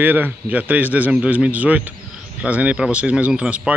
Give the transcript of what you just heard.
Dia 3 de dezembro de 2018, trazendo aí para vocês mais um transporte.